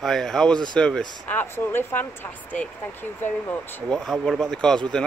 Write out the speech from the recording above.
Hi, how was the service? Absolutely fantastic. Thank you very much. What about the cars? Were they